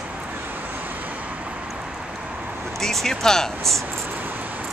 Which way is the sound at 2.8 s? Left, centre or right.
Centre.